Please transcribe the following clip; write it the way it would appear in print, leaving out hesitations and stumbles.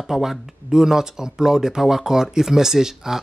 Power. Do not unplug the power cord if message are.